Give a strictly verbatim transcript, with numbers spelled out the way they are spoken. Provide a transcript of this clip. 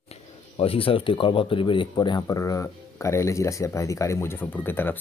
और इसी साथ दोस्तों एक और बहुत बड़ी देख पा रहे हैं यहाँ पर कार्यालय जिला शिक्षा पदाधिकारी मुजफ्फरपुर की तरफ।